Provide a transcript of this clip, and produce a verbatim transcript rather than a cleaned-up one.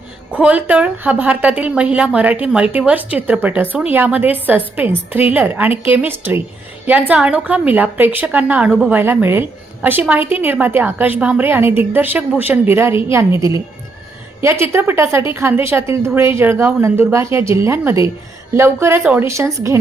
खोलतळ हा भारतातील पहिला मराठी मल्टिवर्स चित्रपट असून यामध्ये सस्पेन्स, थ्रिलर आणि केमिस्ट्री यांचा अनोखा मिलाप प्रेक्षकांना अनुभवायला मिळेल, अशी माहिती निर्माते आकाश भामरे आणि दिग्दर्शक भूषण बिरारी यांनी दिली. या चित्रपटासाठी खानदेशातील धुळे, जळगाव, नंदुरबार या जिल्ह्यांमध्ये लवकरच ऑडिशन्स घेण्यात.